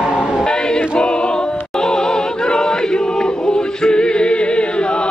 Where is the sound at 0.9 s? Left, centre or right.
Left.